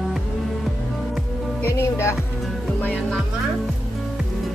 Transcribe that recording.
Oke, ini udah lumayan lama.